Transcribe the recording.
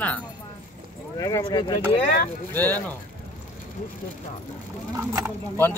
வேணும்.